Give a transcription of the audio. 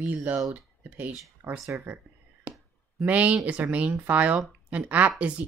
Reload the page or server. Main is our main file, and app is the